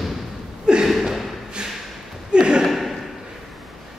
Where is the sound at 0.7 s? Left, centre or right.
Right.